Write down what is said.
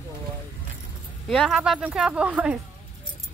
Yeah, how about them Cowboys?